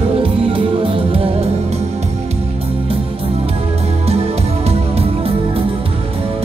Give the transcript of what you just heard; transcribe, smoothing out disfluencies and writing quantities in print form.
Here and now.